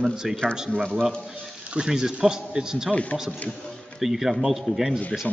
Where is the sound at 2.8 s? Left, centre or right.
Left.